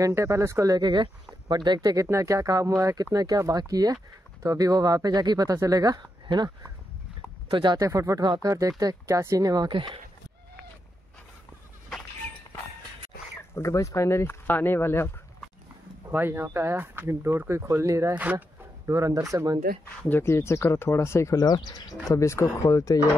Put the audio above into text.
घंटे पहले उसको लेके गए, बट देखते कितना क्या काम हुआ है, कितना क्या बाकी है, तो अभी वो वहाँ पे जाके ही पता चलेगा, है ना। तो जाते हैं फटफट वहाँ पे और देखते हैं क्या सीन है वहाँ के। ओके भाई फाइनली आने वाले अब। भाई यहाँ पे आया, लेकिन डोर कोई खोल नहीं रहा है, है ना, डोर अंदर से बंद है, जो कि ये चेक करो थोड़ा सा ही खुला, तो अब इसको खोलते ये।